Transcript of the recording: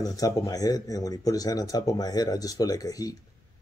On top of my head, and when he put his hand on top of my head, I just felt like a heat.